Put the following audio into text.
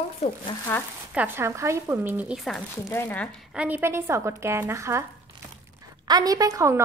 วงสุกนะคะ กับชามข้าวญี่ปุ่นมินิอีก 3 ชิ้นด้วยนะ อันนี้เป็นดินสอกดแกนนะคะ อันนี้เป็นของ